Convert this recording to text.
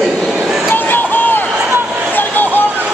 Go hard! You gotta go harder.